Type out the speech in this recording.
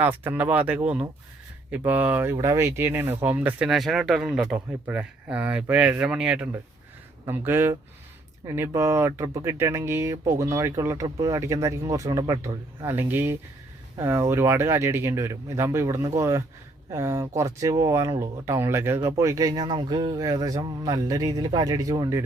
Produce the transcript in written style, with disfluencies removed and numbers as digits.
ആസ്റ്ററിന്റെ ഭാഗത്തേക്ക് പോന്നു. ഇപ്പോൾ ഇവിടെ വെയിറ്റ് ചെയ്യണേണ്. ഹോം ഡെസ്റ്റിനേഷൻ ഇട്ടിട്ടുണ്ട് കേട്ടോ. ഇപ്പോഴേ ഇപ്പോൾ 7:30 മണിയായിട്ടുണ്ട്. നമുക്ക് ഇനിയിപ്പോൾ ട്രിപ്പ് കിട്ടുകയാണെങ്കിൽ പോകുന്ന വഴിക്കുള്ള ട്രിപ്പ് അടിക്കുന്നതായിരിക്കും കുറച്ചും കൂടെ ബെറ്റർ. അല്ലെങ്കിൽ ഒരുപാട് കാലി അടിക്കേണ്ടി വരും. ഇതാകുമ്പോൾ ഇവിടുന്ന് കുറച്ച് പോകാനുള്ളൂ. ടൗണിലേക്കൊക്കെ പോയി കഴിഞ്ഞാൽ നമുക്ക് ഏകദേശം നല്ല രീതിയിൽ കാലി അടിച്ച് പോകേണ്ടി വരും.